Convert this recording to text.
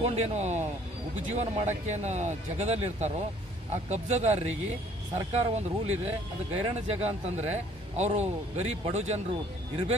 ಏನು ಉಪಜೀವನ ಮಾಡೋಕ್ಕೇನು ಜಗದಲ್ಲಿರ್ತಾರೋ ಆ ಕಬ್ಜದಾರರಿಗೆ ಸರ್ಕಾರ ಒಂದು ರೂಲ್ ಇದೆ, ಅದು ಗೈರಣ ಜಾಗ ಅಂತಂದರೆ ಅವರು ಗರೀಬ್ ಬಡ ಜನರು ಇರಬೇಕು.